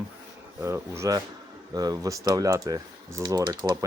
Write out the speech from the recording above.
вже виставляти зазори клапанів.